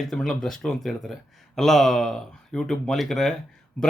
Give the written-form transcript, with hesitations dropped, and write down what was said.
Madam ಭ್ರಷ್ಟರು ಅಂತ ಹೇಳ್ತಾರೆ. ಅಲ್ಲ ಯೂಟ್ಯೂಬ್ ಮಾಲೀಕರೇ.